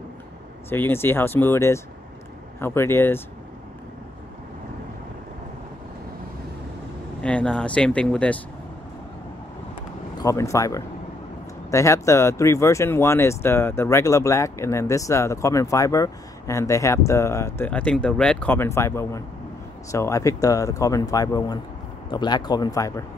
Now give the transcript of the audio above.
So you can see how smooth it is, how pretty it is. And same thing with this carbon fiber. They have the three version. One is the regular black, and then this the carbon fiber, and they have the I think the red carbon fiber one. So I picked the carbon fiber one, the black carbon fiber.